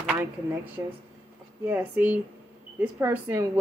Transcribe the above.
Divine connections. Yeah, see, this person